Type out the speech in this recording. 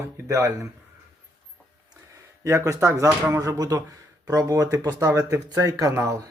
ідеальним. Якось так, завтра може буду пробувати поставити в цей канал.